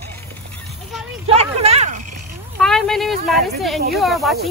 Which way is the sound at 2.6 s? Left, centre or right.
Centre.